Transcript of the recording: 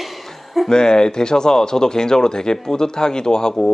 네, 되셔서 저도 개인적으로 되게 뿌듯하기도 하고.